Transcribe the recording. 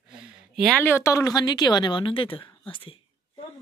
यहाँले यो तरुल खन्यो के भने भन्नु त अस्ति।